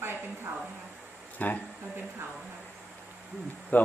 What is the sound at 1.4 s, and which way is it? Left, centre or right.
Speech, left.